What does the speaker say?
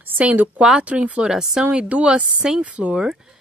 Sendo 4 em floração e 2 sem flor.